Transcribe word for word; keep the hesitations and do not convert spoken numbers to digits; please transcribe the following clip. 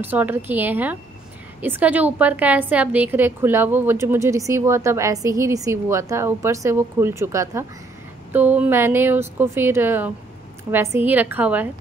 Order किए हैं। इसका जो ऊपर का ऐसे आप देख रहे हैं खुला, वो वो जो मुझे रिसीव हुआ तब ऐसे ही रिसीव हुआ था, ऊपर से वो खुल चुका था, तो मैंने उसको फिर वैसे ही रखा हुआ है।